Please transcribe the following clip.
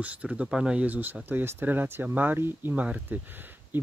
Sióstr do Pana Jezusa. To jest relacja Marii i Marty. I